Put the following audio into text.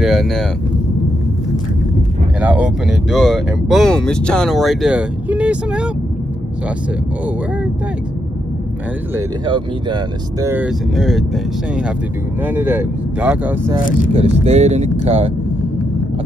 There now. And I open the door and boom, it's China right there. You need some help? So I said, oh, word, thanks. Man, this lady helped me down the stairs and everything. She ain't have to do none of that. It was dark outside. She could have stayed in the car. I